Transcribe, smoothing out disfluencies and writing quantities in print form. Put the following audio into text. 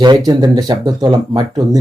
ജയചന്ദ്രന്റെ ശബ്ദത്തോളം മറ്റൊന്നിനും.